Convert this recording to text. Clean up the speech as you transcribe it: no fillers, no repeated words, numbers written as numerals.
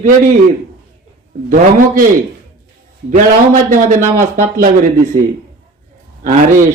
বেড়ির ধমকে বেড়াও মাঝে মাঝে নামাজ পাতলা করে দিছে। আরে।